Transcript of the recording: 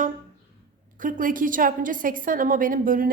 40 ile 2'yi çarpınca 80 ama benim bölünen